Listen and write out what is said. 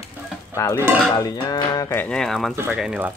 Tali ya, talinya kayaknya yang aman sih pakai inilah.